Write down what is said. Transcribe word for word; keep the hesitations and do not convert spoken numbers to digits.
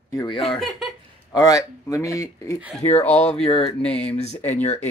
Here we are. All right, let me hear all of your names and your